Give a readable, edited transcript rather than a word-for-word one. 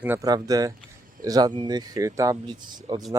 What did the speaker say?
Naprawdę żadnych tablic, odznaczeń.